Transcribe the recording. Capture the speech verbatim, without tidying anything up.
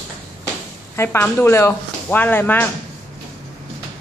ให้ปั๊มดูเร็ว วาดอะไรมั่ง